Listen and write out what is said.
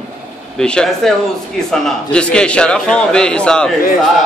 बेशक। कैसे हो उसकी सना जिसके शरफ हो बेहिसाब।